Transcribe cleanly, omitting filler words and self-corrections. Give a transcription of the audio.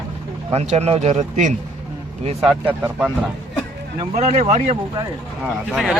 9503207815. Number आले भारी आहे भाऊ काय. हा.